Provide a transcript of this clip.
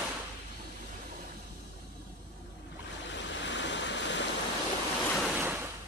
(no speech)